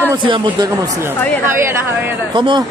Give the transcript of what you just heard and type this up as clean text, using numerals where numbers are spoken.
¿Cómo se llama usted? ¿Cómo se llama? Javiera. Javiera, Javiera. ¿Cómo?